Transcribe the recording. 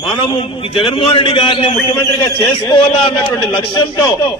మనము జగన్మోహన్ రెడ్డి గారిని ముఖ్యమంత్రిగా చేసుకోవాలా అన్నటువంటి లక్ష్యంతో.